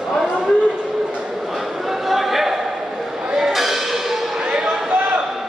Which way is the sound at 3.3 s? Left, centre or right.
Centre.